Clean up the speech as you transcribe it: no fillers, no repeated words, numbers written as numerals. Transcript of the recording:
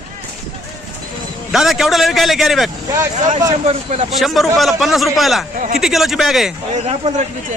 दादा, केवढ्याला विकायला carry bag? 100 रुपयाला. 100 रुपयाला, 50 रुपयाला. किती किलोची बॅग आहे? 10-15 किलोची.